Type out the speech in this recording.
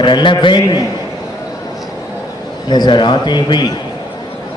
11 नजर आते हुए।